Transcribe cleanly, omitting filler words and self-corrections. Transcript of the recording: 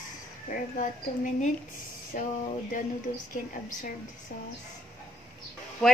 For about 2 minutes so the noodles can absorb the sauce.